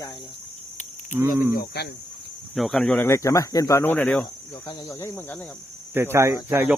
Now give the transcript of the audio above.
ได้เนี่ย อืม เป็นหยอกกัน โยกันโยเล็กๆใช่ไหมเย็นปลานู้นเนี่ยเดียว หยอกกันกับหยอกใหญ่เหมือนกันเลยครับ แต่ใช้ยก